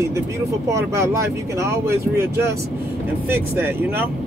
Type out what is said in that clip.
The beautiful part about life, you can always readjust and fix that, you know?